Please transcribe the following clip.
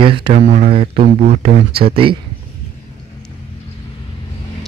Dia sudah mulai tumbuh daun jati.